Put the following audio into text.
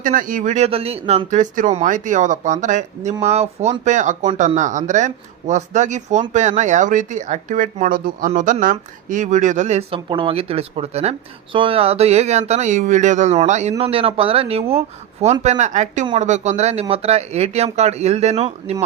ಇವತ್ತಿನ ಈ ವಿಡಿಯೋದಲ್ಲಿ ನಾನು ತಿಳಿಸ್ತಿರೋ ಮಾಹಿತಿ ಯಾವುದಪ್ಪ ಅಂದರೆ, ನಿಮ್ಮ ಫೋನ್ಪೇ ಅಕೌಂಟನ್ನು, ಅಂದರೆ ಹೊಸದಾಗಿ ಫೋನ್ಪೇಯನ್ನು ಯಾವ ರೀತಿ ಆ್ಯಕ್ಟಿವೇಟ್ ಮಾಡೋದು ಅನ್ನೋದನ್ನು ಈ ವಿಡಿಯೋದಲ್ಲಿ ಸಂಪೂರ್ಣವಾಗಿ ತಿಳಿಸ್ಕೊಡ್ತೇನೆ. ಸೊ ಅದು ಹೇಗೆ ಅಂತಲೂ ಈ ವಿಡಿಯೋದಲ್ಲಿ ನೋಡೋಣ. ಇನ್ನೊಂದೇನಪ್ಪ ಅಂದರೆ, ನೀವು ಫೋನ್ಪೇನ ಆ್ಯಕ್ಟಿವ್ ಮಾಡಬೇಕು ಅಂದರೆ ನಿಮ್ಮ ಹತ್ರ ATM card ಇಲ್ಲದೇನೂ ನಿಮ್ಮ